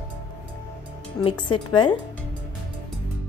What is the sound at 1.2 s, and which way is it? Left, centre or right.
Speech, centre.